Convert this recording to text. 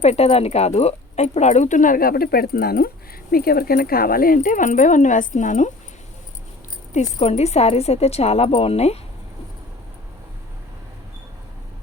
పెట్టేదాన్ని కాదు, ఇప్పుడు అడుగుతున్నారు కాబట్టి పెడుతున్నాను. మీకు ఎవరికైనా కావాలి అంటే 1 by 1 వేస్తున్నాను, తీసుకోండి. శారీస్ అయితే చాలా బాగున్నాయి.